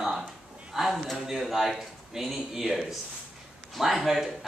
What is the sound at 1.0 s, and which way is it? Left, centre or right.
Speech, centre.